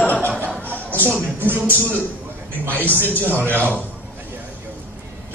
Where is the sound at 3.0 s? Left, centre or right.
Left.